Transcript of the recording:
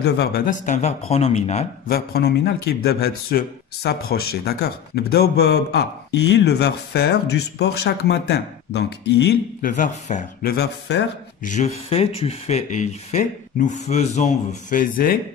Le verbe هذا c'est un verbe pronominal. Verbe pronominal كيبدا بهاد se, s'approcher, d'accord? نبداو ب A. Il, le verbe faire du sport chaque matin. Donc il, le verbe faire. Le verbe faire, je fais, tu fais et il fait. Nous faisons, vous faisiez.